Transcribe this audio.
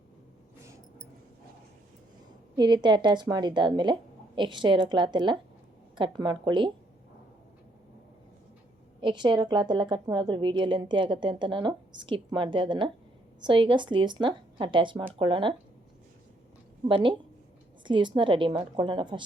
ಈ ರೀತಿ attach ಮಾಡಿದ್ದಾದಮೇಲೆ extra ಇರೋ ಕ್ಲಾತ್ ಎಲ್ಲ ಕಟ್ ಮಾಡ್ಕೊಳ್ಳಿ. ಎಕ್ಸ್ಟ್ರಾ ಇರೋ ಕ್ಲಾತ್ ಎಲ್ಲ ಕಟ್ ಮಾಡಿದ್ರೆ ವೀಡಿಯೋ ಲೆಂತಿ ಆಗುತ್ತೆ ಅಂತ ನಾನು ಸ್ಕಿಪ್ ಮಾಡಿದೆ ಅದನ್ನು. ಸೊ ಈಗ ಸ್ಲೀವ್ಸ್ನ ಅಟ್ಯಾಚ್ ಮಾಡ್ಕೊಳ್ಳೋಣ. ಬನ್ನಿ, ಸ್ಲೀವ್ಸ್ನ ರೆಡಿ ಮಾಡ್ಕೊಳ್ಳೋಣ ಫಸ್ಟ್.